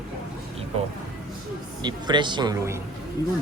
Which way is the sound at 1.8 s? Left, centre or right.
Centre.